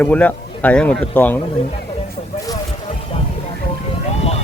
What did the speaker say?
บุญแล้วไปยังหมดไปตองแล้ว